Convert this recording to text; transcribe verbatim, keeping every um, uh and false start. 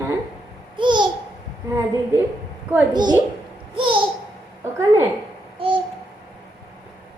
হ্যাঁ হ্যাঁ দিদি কই? দিদি ওখানে।